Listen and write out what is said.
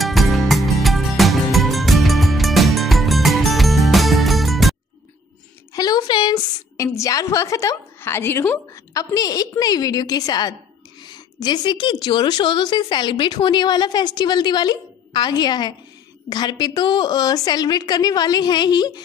Hello friends, इंतजार हुआ ख़त्म, हाजिर हूँ अपने एक नई वीडियो के साथ। जैसे कि जोरों शोरों से सेलिब्रेट होने वाला फेस्टिवल दिवाली आ गया है। घर पे तो सेलिब्रेट करने वाले हैं ही।